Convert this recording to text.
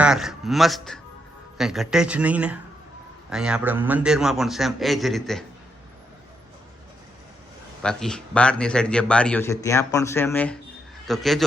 યાર મસ્ત, કંઈ ઘટે જ નહીં ને. અહીંયા આપણે મંદિરમાં પણ સેમ એ જ રીતે. બાકી બહારની સાઈડ જે બારીઓ છે ત્યાં પણ સેમ એ. તો કહેજો.